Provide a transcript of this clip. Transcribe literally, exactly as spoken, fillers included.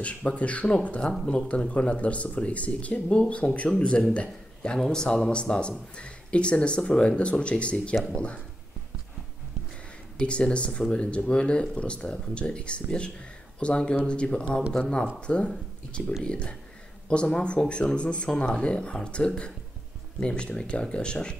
Bakın şu nokta, bu noktanın koordinatları sıfır, eksi iki. Bu fonksiyonun üzerinde. Yani onu sağlaması lazım. X yerine sıfır verdiğinde sonuç eksi iki yapmalı. X yerine sıfır verince böyle, burası da yapınca eksi bir. O zaman gördüğünüz gibi A burada ne yaptı? iki bölü yedi. O zaman fonksiyonumuzun son hali artık neymiş demek ki arkadaşlar?